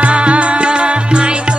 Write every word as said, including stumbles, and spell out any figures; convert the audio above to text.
(no speech)